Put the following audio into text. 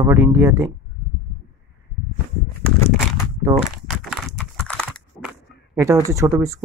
Over ইন্ডিয়াতে। তো এটা হচ্ছে ছোট বিস্কুট।